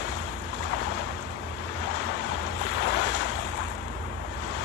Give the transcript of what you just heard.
(no speech)